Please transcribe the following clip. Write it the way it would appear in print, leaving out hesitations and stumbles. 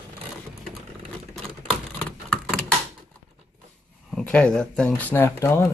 Okay, that thing snapped on.